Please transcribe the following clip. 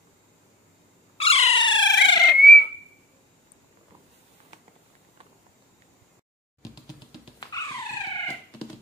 (no speech)